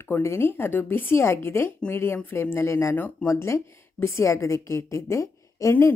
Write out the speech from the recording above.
ಇಟ್ಕೊಂಡಿದ್ದೀನಿ. ಅದು ಬಿಸಿಯಾಗಿದೆ. ಮೀಡಿಯಮ್ ಫ್ಲೇಮ್ನಲ್ಲೇ ನಾನು ಮೊದಲೇ ಬಿಸಿಯಾಗೋದಕ್ಕೆ ಇಟ್ಟಿದ್ದೆ. ಎಣ್ಣೆ.